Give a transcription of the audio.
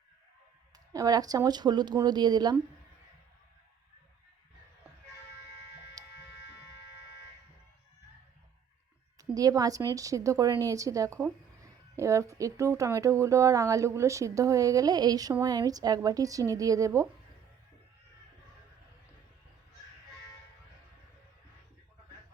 এবার 1 চামচ হলুদ গুঁড়ো দিয়ে দিলাম। দিয়ে 5 মিনিট সিদ্ধ করে নিয়েছি। দেখো এবার একটু টমেটোগুলো আর রাঙালুগুলো সিদ্ধ হয়ে গেলে এই সময় আমি 1 বাটি চিনি দিয়ে দেব।